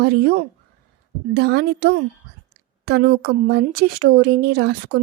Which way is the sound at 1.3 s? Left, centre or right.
Right.